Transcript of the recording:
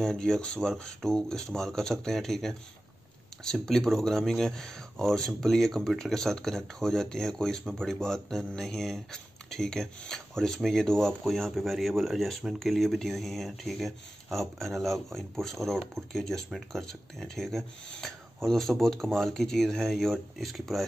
GX Works 2 इस्तेमाल कर सकते हैं, ठीक है। सिंपली प्रोग्रामिंग है और सिंपली ये कंप्यूटर के साथ कनेक्ट हो जाती है, कोई इसमें बड़ी बात नहीं है, ठीक है। और इसमें ये दो आपको यहाँ पे वेरिएबल एडजस्टमेंट के लिए भी दी हुई हैं, ठीक है। आप एनालॉग इनपुट्स और आउटपुट की एडजस्टमेंट कर सकते हैं, ठीक है। और दोस्तों बहुत कमाल की चीज़ है ये, और इसकी प्राइस।